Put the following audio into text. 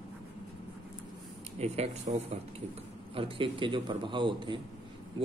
Effects of earthquake. Earthquake के जो प्रभाव होते हैं वो।